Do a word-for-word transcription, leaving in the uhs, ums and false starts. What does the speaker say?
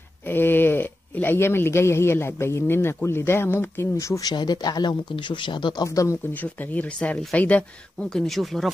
آه الأيام اللي جاية هي اللي هتبين لنا كل ده. ممكن نشوف شهادات أعلى، وممكن نشوف شهادات أفضل، ممكن نشوف تغيير سعر الفايدة، ممكن نشوف رفع.